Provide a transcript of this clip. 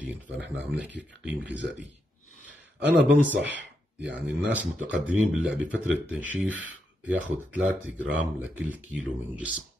فنحن عم نحكي قيمة غذائية. أنا بنصح يعني الناس المتقدمين باللعبة فترة التنشيف ياخذ 3 جرام لكل كيلو من جسمه.